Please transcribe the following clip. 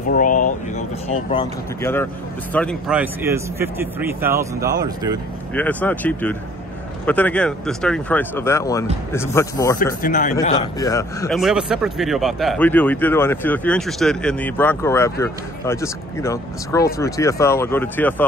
Overall, you know, the whole Bronco together, the starting price is $53,000, dude. Yeah, it's not cheap, dude. But then again, the starting price of that one is much more. 69 now. Yeah. And we have a separate video about that. We do. We did one. If you're interested in the Bronco Raptor, just, you know, scroll through TFL or go to TFL.